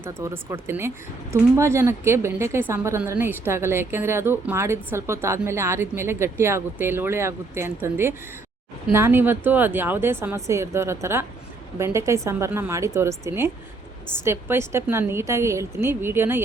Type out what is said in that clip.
ಅಂತ ತೋರಿಸ್ಕೊಡ್ತೀನಿ. ತುಂಬ ಜನಕ್ಕೆ ಬೆಂಡೆಕಾಯಿ ಸಾಂಬಾರು ಅಂದ್ರೇ ಇಷ್ಟ ಆಗಲ್ಲ. ಯಾಕೆಂದರೆ ಅದು ಮಾಡಿದ ಸ್ವಲ್ಪ ಹೊತ್ತು ಆದಮೇಲೆ ಆರಿದ ಮೇಲೆ ಗಟ್ಟಿ ಆಗುತ್ತೆ, ಲೋಳೆ ಆಗುತ್ತೆ ಅಂತಂದು. ನಾನಿವತ್ತು ಅದು ಯಾವುದೇ ಸಮಸ್ಯೆ ಇರ್ದೋರ ಥರ ಬೆಂಡೆಕಾಯಿ ಸಾಂಬಾರನ್ನ ಮಾಡಿ ತೋರಿಸ್ತೀನಿ. Step by step ನಾನು ನೀಟಾಗಿ ಹೇಳ್ತೀನಿ. ವೀಡಿಯೋನ.